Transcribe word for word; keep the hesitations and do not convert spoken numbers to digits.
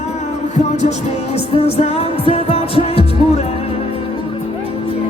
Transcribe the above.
Chociaż miejsce znam, chcę patrzeć w górę.